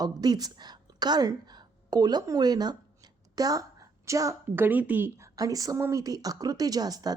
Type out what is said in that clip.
अगदीच, कारण कोलममुळे ना त्या ज्या गणिती आणि सममिती आकृती ज्या असतात.